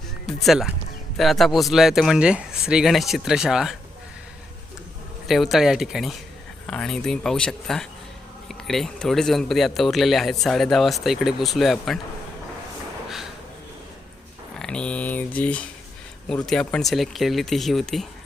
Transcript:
चला तर आता पोचलो आहे ते म्हणजे श्री गणेश चित्रशाळा रेवतळे या ठिकाणी. आणि तुम्ही पाहू शकता इकडे थोडेच गणपती आता उरलेले आहेत. 10:30 वाजता इकडे पोचलो आहे आपण. आणि जी मूर्ती आपण सिलेक्ट केलेली ती ही होती.